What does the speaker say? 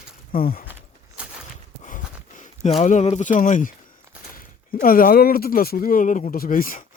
ആ, രാവിലെ വെള്ളം എടുപ്പിച്ച് നന്നായി. ആ, രാവിലെ വെള്ളം എടുത്തിട്ടില്ല, ശ്രുതി വെള്ളം എടുക്കും കേട്ടോ ഗൈസ്.